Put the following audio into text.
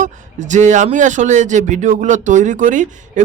যে আমি আসলে যে ভিডিওগুলো তৈরি করি।